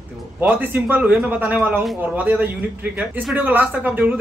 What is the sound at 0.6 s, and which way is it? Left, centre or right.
Speech, right.